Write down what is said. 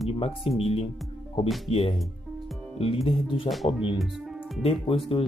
de Maximilien Robespierre, líder dos jacobinos, depois que os